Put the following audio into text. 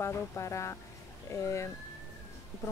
Para.